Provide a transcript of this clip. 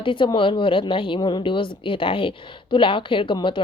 तिचं मन भरत नाही म्हणून डिवोर्स घेत आहे. तुला खेळ गंमत.